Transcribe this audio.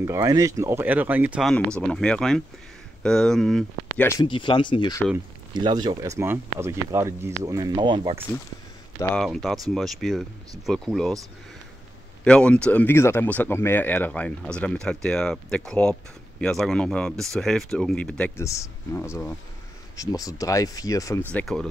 Gereinigt und auch Erde reingetan, da muss aber noch mehr rein. Ja, ich finde die Pflanzen hier schön. Die lasse ich auch erstmal. Also hier gerade die so an den Mauern wachsen. Da und da zum Beispiel. Sieht voll cool aus. Ja, und wie gesagt, da muss halt noch mehr Erde rein. Also damit halt der Korb, ja, sagen wir nochmal, bis zur Hälfte irgendwie bedeckt ist. Ne? Also noch so 3, 4, 5 Säcke oder